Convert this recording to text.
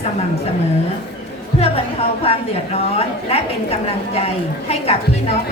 สม่ำเสมอ เพื่อบรรเทาความเดือดร้อนและเป็นกำลังใจให้กับพี่น้อง